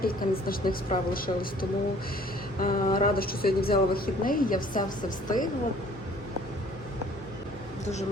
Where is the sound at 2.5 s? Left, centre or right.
Left.